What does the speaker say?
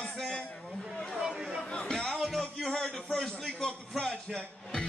I'm saying? Now, I don't know if you heard the first leak off the project.